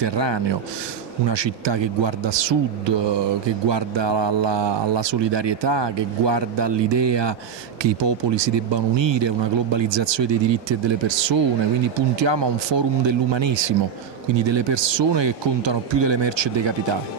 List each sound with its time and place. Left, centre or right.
0.0 s speech: right